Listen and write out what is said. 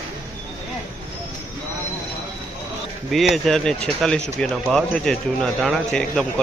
2046 રૂપિયાના ભાવ છે. જે જૂના ધાણા છે, એકદમ.